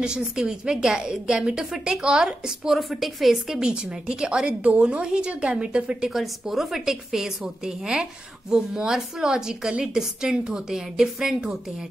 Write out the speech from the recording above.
के बीच में, गैमेटोफिटिक और स्पोरोफिटिक फेज के बीच में, ठीक है। और ये दोनों ही जो गैमेटोफिटिक और स्पोरोफिटिक फेज होते हैं वो मॉर्फोलॉजिकली डिस्टेंट होते हैं, डिफरेंट होते हैं।